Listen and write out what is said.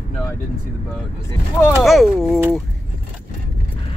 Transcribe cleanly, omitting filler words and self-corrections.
No, I didn't see the boat. Whoa! Whoa!